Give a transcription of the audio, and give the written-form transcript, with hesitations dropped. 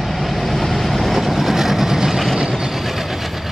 (no speech)